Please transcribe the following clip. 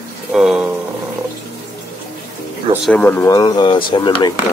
Maksud saya manual, saya memegang.